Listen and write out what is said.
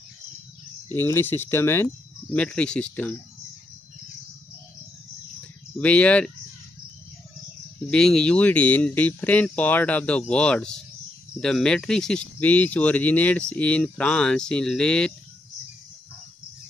English system and metric system were being used in different part of the world. The metric system, which originates in France in late